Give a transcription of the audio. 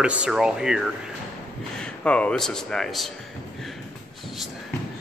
Artists are all here. Oh, this is nice.